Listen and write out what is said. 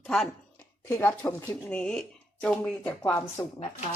ท่าน ที่รับชมคลิปนี้จงมีแต่ความสุขนะคะ